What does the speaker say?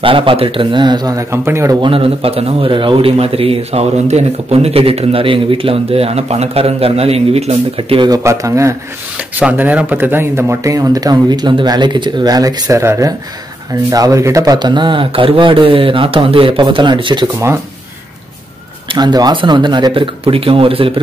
வேலை பார்த்துட்டு இருந்தேன். ஸோ அந்த கம்பெனியோட ஓனர் வந்து பார்த்தோன்னா ஒரு ரவுடி மாதிரி. ஸோ அவர் வந்து எனக்கு பொண்ணு கேட்டுட்டு இருந்தார் எங்கள் வீட்டில் வந்து. ஆனால் பணக்காரங்கிறதுனால எங்கள் வீட்டில் வந்து கட்டி வைக்க பார்த்தாங்க. ஸோ அந்த நேரம் பார்த்து தான் இந்த மொட்டையன் வந்துட்டு அவங்க வீட்டில் வந்து வேலைக்கு சேர்றாரு. அண்ட் அவர்கிட்ட பார்த்தோன்னா கருவாடு நாத்தம் வந்து எப்போ பார்த்தாலும் அடிச்சிட்டு இருக்குமா. அந்த வாசனை வந்து நிறைய பேருக்கு பிடிக்கும், ஒரு சில பேருக்கு.